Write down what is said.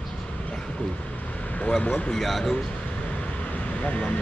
啊，贵。无啦，无遐贵啦，都。咱有。